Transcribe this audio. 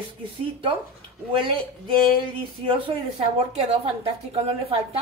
Exquisito, huele delicioso y de sabor quedó fantástico, no le falta.